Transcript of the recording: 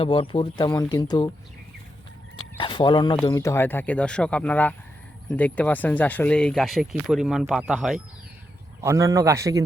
ভরপুর, তেমন কিন্তু ফল অন্য জমিতে হয়ে থাকে। দর্শক, আপনারা দেখতে পাচ্ছেন যে আসলে এই গাছে কি পরিমাণ পাতা হয়। অন্যান্য গাছে কিন্তু।